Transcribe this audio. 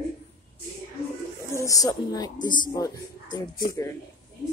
A little something like this, but they're bigger.